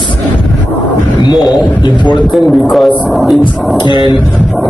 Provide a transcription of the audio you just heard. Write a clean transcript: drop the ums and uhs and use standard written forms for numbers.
More important because it can